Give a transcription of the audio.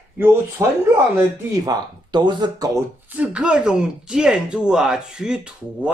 有村庄的地方都是搞这各种建筑啊、取土。